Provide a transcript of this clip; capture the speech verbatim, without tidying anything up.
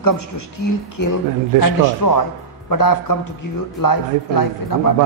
Comes to steal, kill, And and destroy. Destroy, but I have come to give you life, Life life in abundance.